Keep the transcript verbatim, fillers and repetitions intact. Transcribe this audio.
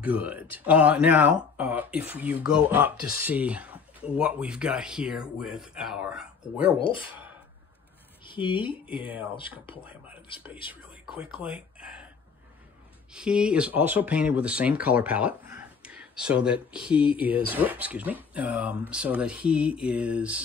Good. Uh, now, uh, if you go up to see what we've got here with our werewolf, he, yeah, I'm just gonna pull him out of the space really quickly. He is also painted with the same color palette, so that he is, whoops, excuse me, um, so that he is